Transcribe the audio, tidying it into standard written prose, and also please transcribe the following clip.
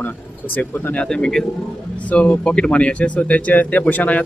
म्हणून. सो सेव करता आनी आतां मागीर so pocket money अशें. सो तेचे त्या पयशान हांवें.